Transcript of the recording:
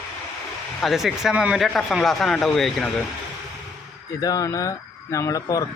അത് 6 mm toughen ഗ്ലാസ്സാണ് കേട്ടോ ഉപയോഗിക്കുന്നത്. ഇതാണ് നമ്മൾ പുറത്ത്.